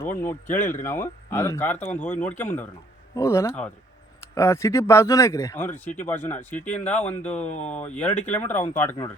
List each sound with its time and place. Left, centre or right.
0.0 s speech: centre